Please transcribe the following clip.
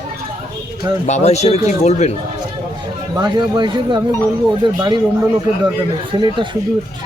কারণ বাবা হিসেবে কি বলবেন? বাবা হিসেবে আমি বলবো, ওদের বাড়ির অন্য লোকের দরকার নেই, ছেলেটা শুধু।